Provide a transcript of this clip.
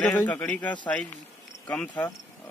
ककड़ी का साइज कम था।